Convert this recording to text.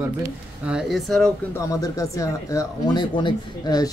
পারবেন। এছাড়াও কিন্তু আমাদের কাছে অনেক অনেক।